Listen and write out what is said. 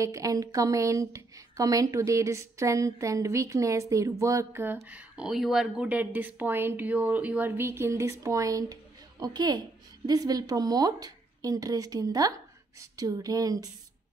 And comment to their strength and weakness, their work. You are good at this point, you are weak in this point. Okay, this will promote interest in the students.